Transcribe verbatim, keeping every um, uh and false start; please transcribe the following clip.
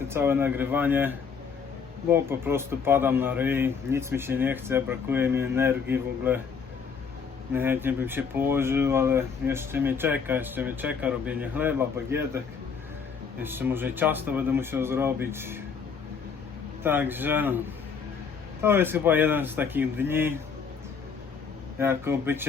Całe nagrywanie, bo po prostu padam na ryj, nic mi się nie chce, brakuje mi energii w ogóle. Najchętniej bym się położył, ale jeszcze mnie czeka, jeszcze mnie czeka robienie chleba, bagietek. Jeszcze może ciasto będę musiał zrobić. Także no, to jest chyba jeden z takich dni, jako bycie.